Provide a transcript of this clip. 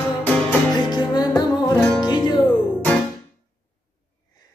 Ay, que me enamoran, quillo.